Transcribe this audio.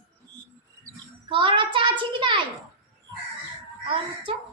খাওয়ার বাচ্চা আছে কি নাই? খাওয়ার বাচ্চা।